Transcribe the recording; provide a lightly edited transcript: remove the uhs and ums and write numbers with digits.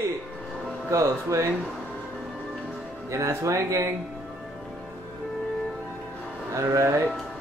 Go, swing. You're not swinging. All right.